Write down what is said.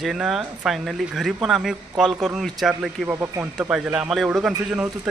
ना फायनली घरी पण आम्ही कॉल करून विचारलं की बाबा कोणतं पाहिजे. आम्हाला एवढं कन्फ्युजन होत होतं.